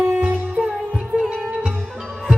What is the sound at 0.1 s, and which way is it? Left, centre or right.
Music, right.